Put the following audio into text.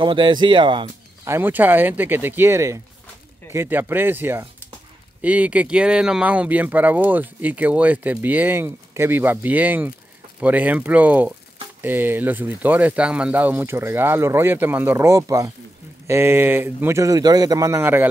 Como te decía, va, hay mucha gente que te quiere, que te aprecia y que quiere nomás un bien para vos y que vos estés bien, que vivas bien. Por ejemplo, los suscriptores te han mandado muchos regalos, Roger te mandó ropa, muchos suscriptores que te mandan a regalar.